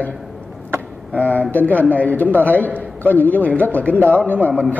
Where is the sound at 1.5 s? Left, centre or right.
Left.